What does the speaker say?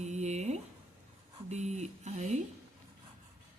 A D I.